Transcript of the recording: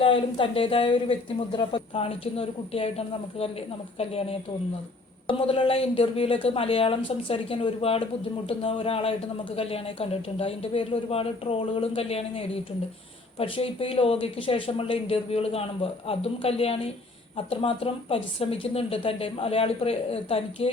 ആയാലും തന്റേതായ ഒരു വ്യക്തിമുദ്ര കാണിക്കുന്ന ഒരു കുട്ടിയായിട്ടാണ് നമുക്ക് കല്യാണിയെ തോന്നുന്നത്. മുതലുള്ള ഇന്റർവ്യൂവിലൊക്കെ മലയാളം സംസാരിക്കാൻ ഒരുപാട് ബുദ്ധിമുട്ടുന്ന ഒരാളായിട്ട് നമുക്ക് കല്യാണിയെ കണ്ടിട്ടുണ്ട്. അതിന്റെ പേരിൽ ഒരുപാട് ട്രോളുകളും കല്യാണി നേടിയിട്ടുണ്ട്. പക്ഷേ ഇപ്പോൾ ഈ ലോകയ്ക്ക് ശേഷമുള്ള ഇന്റർവ്യൂകൾ കാണുമ്പോൾ അതും കല്യാണി അത്രമാത്രം പരിശ്രമിക്കുന്നുണ്ട്. തന്റെ മലയാളി തനിക്ക്.